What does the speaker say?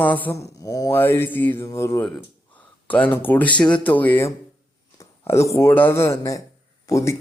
മാസം 3200 വരും. കാരണം കുടിശ്ശിക തുകയും അത് കൂടാതെ തന്നെ.